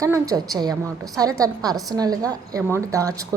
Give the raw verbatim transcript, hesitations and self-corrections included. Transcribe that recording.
నుంచి వచ్చాయి అమౌంట్? సరే, తను పర్సనల్గా అమౌంట్ దాచుకు.